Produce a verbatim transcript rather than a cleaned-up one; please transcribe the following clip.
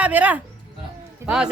Bira. Oh,